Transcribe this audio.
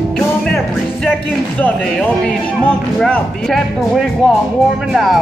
Come every second Sunday of each month throughout the Chapter Wigwam Warm and.